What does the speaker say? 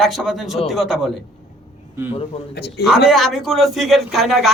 100% সত্যি কথা বলে। আমি কোনো সিগারেট খাই না।